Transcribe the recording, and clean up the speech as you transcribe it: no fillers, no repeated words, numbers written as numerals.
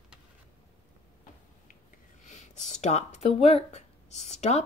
Stop the work. Stop.